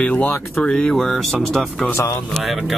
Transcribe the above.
Lock 3, where some stuff goes on that I haven't got.